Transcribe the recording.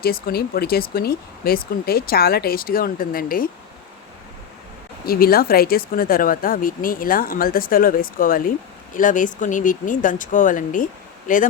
చేసుకుని పొడి చేసుకుని వేసుకుంటే చాలా టేస్ట్గా ఉంటుందండి. ఇవి ఇలా ఫ్రై చేసుకున్న తర్వాత వీటిని ఇలా అమల్దస్తాలో వేసుకోవాలి. ఇలా వేసుకుని వీటిని దంచుకోవాలండి. లేదా.